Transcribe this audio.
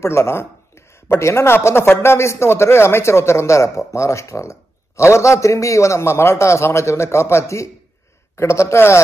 குறிப்பிடலனா. But என்னன்னா அப்போ வந்து ஃபட்னாவிஸ்னு ஒருத்தர் அமைச்சர் ஒருத்தர் இருந்தார் அப்போ மகாராஷ்டிராவில். அவர் தான் திரும்பி வந்து மராட்டா சாம்ராஜ்யத்தை வந்து காப்பாற்றி கிட்டத்தட்ட